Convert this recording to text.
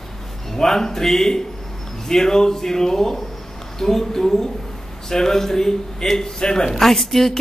1300227387. I still